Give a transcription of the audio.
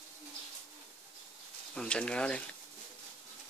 Bấm chân cái đó lên.